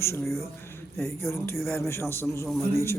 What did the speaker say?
Karşılıyor. Görüntüyü verme şansımız olmadığı için.